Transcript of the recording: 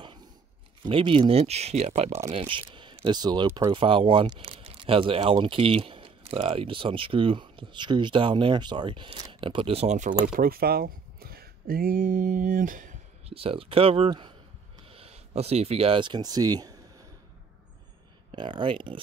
Maybe an inch. Yeah, probably about an inch. This is a low profile one. It has an Allen key. You just unscrew the screws down there. Sorry. And put this on for low profile. And this has a cover. Let's see if you guys can see. All right, let's